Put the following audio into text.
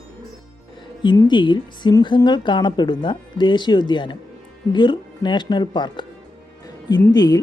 ഇന്ത്യയിൽ സിംഹങ്ങൾ കാണപ്പെടുന്ന ദേശീയോദ്യാനം ഗിർ നാഷണൽ പാർക്ക്. ഇന്ത്യയിൽ.